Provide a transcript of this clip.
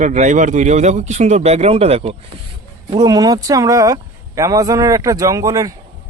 Driver তৈরি হবে। দেখো কি সুন্দর ব্যাকগ্রাউন্ডটা দেখো, পুরো মনে হচ্ছে আমরা অ্যামাজনের একটা জঙ্গলের।